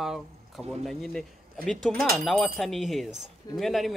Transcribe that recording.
Ukabona nyine bituma nawe ataniheza rimwe na rimwe.